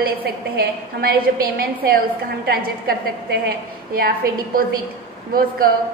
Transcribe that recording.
ले सकते हैं, हमारे जो पेमेंट्स है उसका हम ट्रांजेक्ट कर सकते हैं, या फिर डिपॉजिट वो उसको।